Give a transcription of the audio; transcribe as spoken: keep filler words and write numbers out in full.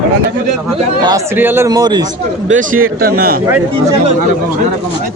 পাঁচ রিয়ালের মরিচ বেশি একটা না।